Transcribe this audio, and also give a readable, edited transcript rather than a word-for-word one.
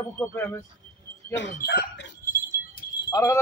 Bu köpeğimiz. Gel kızım. Arkadaşlar.